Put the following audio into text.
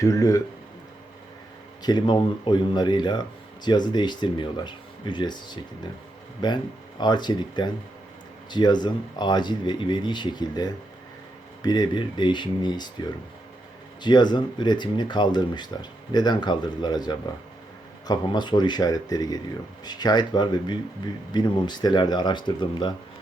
Türlü kelime oyunlarıyla cihazı değiştirmiyorlar ücretsiz şekilde. Ben Arçelik'ten cihazın acil ve ivedi şekilde birebir değişimini istiyorum. Cihazın üretimini kaldırmışlar. Neden kaldırdılar acaba? Kafama soru işaretleri geliyor. Şikayet var ve minimum sitelerde araştırdığımda.